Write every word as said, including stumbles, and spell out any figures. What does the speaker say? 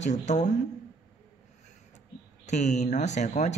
Chữ tốn thì nó sẽ có.